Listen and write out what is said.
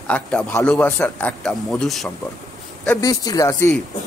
একটা ভালোবাসার একটা মধুর সম্পর্ক। তাই বৃশ্চিক রাশি।